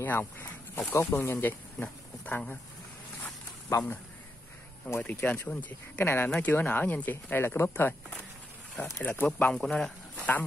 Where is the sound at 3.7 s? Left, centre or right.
Left.